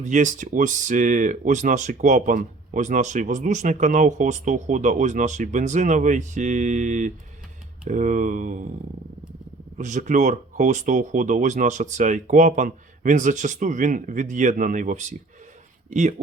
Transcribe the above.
Є ось наш клапан, ось наш воздушный канал холостого хода, ось наш бензиновий жикльор холостого ходу, ось наш цей клапан. Він зачасту від'єднаний во всіх. І